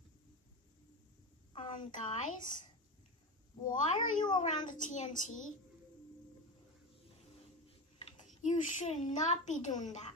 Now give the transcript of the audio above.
Guys, why are you around the TNT? You should not be doing that.